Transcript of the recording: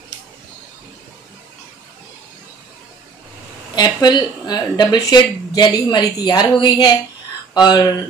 Apple double shade jelly हमारी तैयार हो गई है और।